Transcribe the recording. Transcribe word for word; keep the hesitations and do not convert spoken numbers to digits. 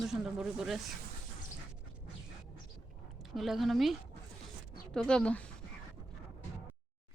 সুন্দর বড়ি পড়ে আছে। এগুলো এখন আমি টোকাবো।